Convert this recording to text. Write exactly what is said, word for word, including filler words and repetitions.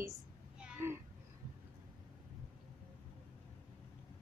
Yeah.